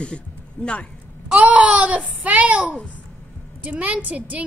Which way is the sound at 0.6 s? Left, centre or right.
Left.